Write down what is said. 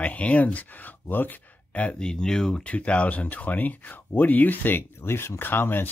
My hands look at the new 2020. What do you think? Leave some comments.